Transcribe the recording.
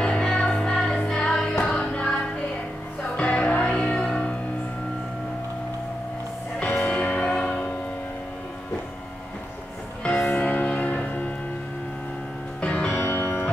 Else matters now you're not here. So where are you? This empty room is missing you.